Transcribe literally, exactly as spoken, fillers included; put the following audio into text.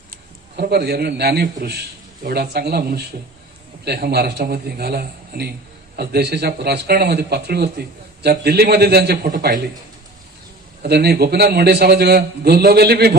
खरोखर या ज्ञानी पुरुष, एवढा चांगला मनुष्य आपल्या ह्या महाराष्ट्रामध्ये निघाला आणि आज देशाच्या राजकारणामध्ये पातळीवरती, ज्या दिल्लीमध्ये त्यांचे फोटो पाहिले, आदरणीय गोपीनाथ मुंडे साहेबांच्या गल्लोगल्ली मी.